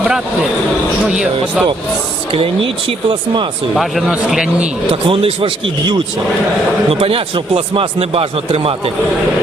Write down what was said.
Брати, ну, є по два. Стоп, скляні чи пластмасові? Бажано скляні. Так вони ж важкі, б'ються. Ну, понятно, що пластмас не бажано тримати.